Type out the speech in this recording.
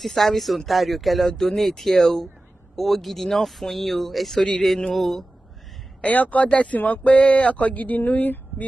Sí Service Ontario kẹ́ lọ donate ẹ o. Owó gidi náà fún yín o. Ẹ sóríire nu o. Ẹ̀yin ọkọ dẹ̀ sì mọ̀ pé ọkọ gidi ní bí.